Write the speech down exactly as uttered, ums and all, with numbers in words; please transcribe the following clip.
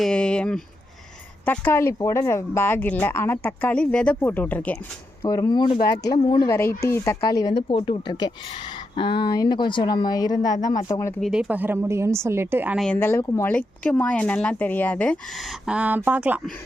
தக்காளி போட பேக் இல்லை, ஆனால் தக்காளி விதை போட்டு விட்ருக்கேன். ஒரு மூணு பேக்கில் மூணு வெரைட்டி தக்காளி வந்து போட்டு விட்ருக்கேன். இன்னும் கொஞ்சம் நம்ம இருந்தால் தான் மற்றவங்களுக்கு விதை பகிர முடியும்னு சொல்லிட்டு. ஆனால் எந்த அளவுக்கு முளைக்குமா என்னெல்லாம் தெரியாது, பார்க்கலாம்.